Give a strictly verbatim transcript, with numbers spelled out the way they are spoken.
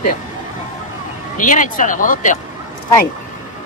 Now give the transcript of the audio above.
逃げないって言ったんだよ、戻ってよ。はい。